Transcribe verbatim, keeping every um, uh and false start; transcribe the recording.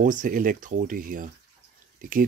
Große Elektrode hier. Die geht